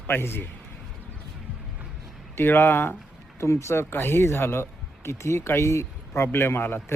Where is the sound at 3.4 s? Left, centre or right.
Left.